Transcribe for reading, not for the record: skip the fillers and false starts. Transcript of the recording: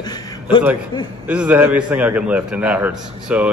It's like, this is the heaviest thing I can lift, and that hurts. So.